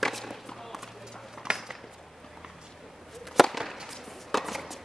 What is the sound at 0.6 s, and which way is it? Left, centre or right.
Run, centre.